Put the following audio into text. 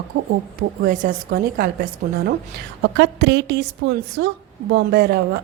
ఉప్పు వేసేసుకొని కలిపేసుకున్నాను. ఒక 3 టీ స్పూన్స్ బొంబాయి రవ్వ.